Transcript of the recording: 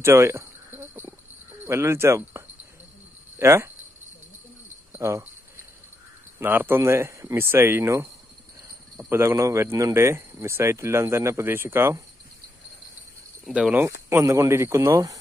വെല്ലൊളിച്ച ആ നേരത്തൊന്ന് മിസ്സായിരുന്നു. അപ്പോൾ ഇതകണു വരുന്നുണ്ട്, മിസ്സായിട്ടില്ല എന്ന് തന്നെ പ്രതീക്ഷിക്കാം. ഇതകണു വന്നുകൊണ്ടിരിക്കുന്നു.